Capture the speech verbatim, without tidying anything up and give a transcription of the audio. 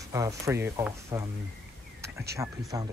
Uh, free off um, a chap who found it.